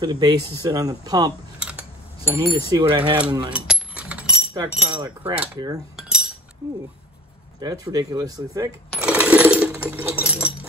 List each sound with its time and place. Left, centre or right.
0.0 s speech: centre
3.5 s speech: centre
5.9 s cutlery: centre
7.6 s speech: centre
8.9 s coin: centre